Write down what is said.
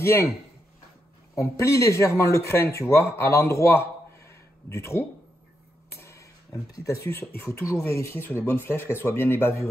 Bien, on plie légèrement le crin, tu vois, à l'endroit du trou. Une petite astuce, il faut toujours vérifier sur les bonnes flèches qu'elles soient bien ébavurées.